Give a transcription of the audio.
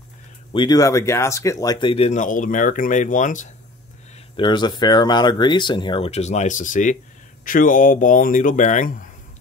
We do have a gasket like they did in the old American-made ones. There is a fair amount of grease in here, which is nice to see. True all ball needle bearing.